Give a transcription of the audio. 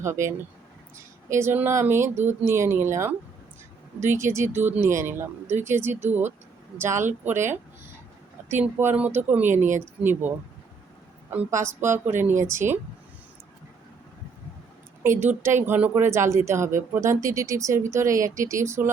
হবেন। এজন্য আমি দুধ নিয়ে নিলাম, 2 কেজি দুধ নিয়ে নিলাম। 2 কেজি দুধ জাল করে 3 পোয়ার মতো কমিয়ে নিয়ে নিব। আমি 5 পোয়া করে নিয়েছি। এই দুধটাই ঘন করে জাল দিতে হবে। প্রধান তিনটি টিপসের ভিতরে এই একটি টিপস হলো।